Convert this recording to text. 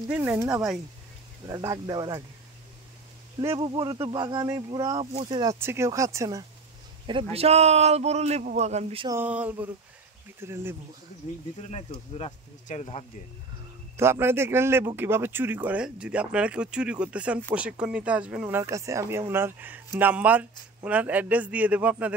দিন নেন না ভাই, ডাক দেওয়ার আগে। লেবু পরে তো বাগানে পুরা পচে যাচ্ছে, কেউ খাচ্ছে না। এটা বিশাল বড় লেবু বাগান, বিশাল বড়, ভিতরে লেবু। ভিতরে নাই তো, শুধু রাস্তা চারি ধার দিয়ে। তো আপনারা দেখলেন লেবু কিভাবে চুরি করে। যদি আপনারা কেউ চুরি করতে চান, প্রশিক্ষণ নিতে আসবেন ওনার কাছে। আমি ওনার নাম্বার, ওনার অ্যাড্রেস দিয়ে দেবো আপনাদের।